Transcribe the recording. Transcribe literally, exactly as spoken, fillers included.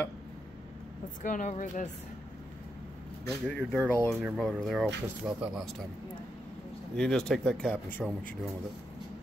What's going over this? Don't get your dirt all in your motor. They're all pissed about that last time. Yeah. You can just take that cap and show them what you're doing with it.